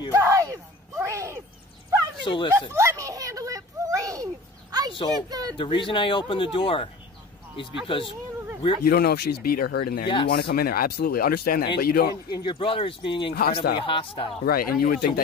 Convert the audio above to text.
Guys, please. 5 minutes. So listen. Just let me handle it, please. So the reason I opened the door is because we're. You don't know if she's beat or hurt in there. Yes. You want to come in there. Absolutely. Understand that. But you don't. And your brother is being incredibly hostile. Right, and you would think that.